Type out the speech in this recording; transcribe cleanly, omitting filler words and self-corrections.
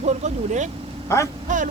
พลก็อยู่เด้ ฮะ เออ